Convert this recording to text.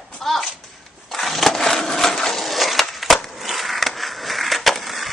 Up.